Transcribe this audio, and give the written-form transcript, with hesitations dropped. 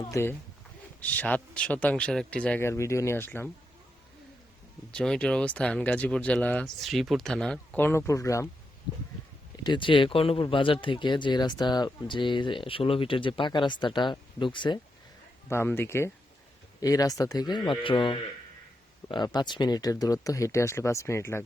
মধ্যে 7 শতাংশের একটি জায়গার ভিডিও নিয়ে আসলাম। জমিটির অবস্থান গাজীপুর জেলা, শ্রীপুর থানা, কর্ণপুর গ্রাম। এটি হচ্ছে কর্ণপুর বাজার থেকে যে রাস্তা, যে 16 ফিটের যে পাকা রাস্তাটা ঢুকছে বাম দিকে, এই রাস্তা থেকে মাত্র 5 মিনিটের দূরত্ব, হেঁটে আসলে 5 মিনিট লাগবে।